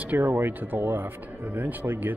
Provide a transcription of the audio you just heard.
Stairway to the left eventually gets